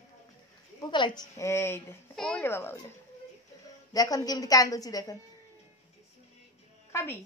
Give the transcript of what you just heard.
ଭୋକ ଲାଗୁଛି। ଏଇ ଦେ, ଓଲେ ବାବା ଓଲେ। ଦେଖନ୍ତୁ କେମିତି କାନ୍ଦୁଛି, ଦେଖନ୍ତୁ। ଖାବି।